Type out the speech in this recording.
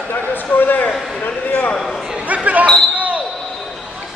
Not gonna score there. Get under the arm. Rip it off and go!